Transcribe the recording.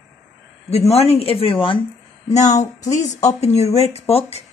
Good morning, everyone. Now, please open your workbook.